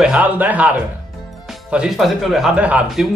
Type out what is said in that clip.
Errado dá errado, galera. Se a gente fazer pelo errado, dá errado. Tem um